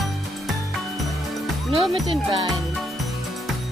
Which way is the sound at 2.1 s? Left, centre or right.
Centre.